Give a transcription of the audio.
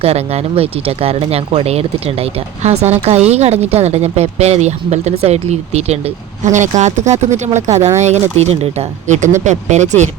ഇറങ്ങാനും പറ്റിയിട്ടാ, കാരണം ഞാൻ കുടയെടുത്തിട്ടുണ്ടായിട്ടാ. അവസാനം കൈ കടഞ്ഞിട്ടാന്നിട്ട് ഞാൻ പെപ്പേനെ ഈ അമ്പലത്തിന്റെ സൈഡിൽ ഇരുത്തിയിട്ടുണ്ട്. അങ്ങനെ കാത്ത് കാത്ത് നിന്നിട്ട് നമ്മളെ കഥാനായകൻ എത്തിയിട്ടുണ്ട് കേട്ടാ. വീട്ടിൽ നിന്ന് പെപ്പേരെ ചെരുപ്പ്